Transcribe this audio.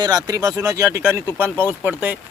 रात्रीपासूनच या ठिकाणी तुफान पाऊस पडतोय.